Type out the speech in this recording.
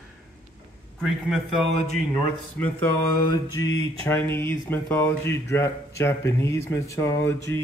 Greek mythology, Norse mythology, Chinese mythology, Japanese mythology.